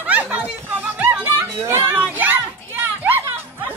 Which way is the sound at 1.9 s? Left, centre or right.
Right.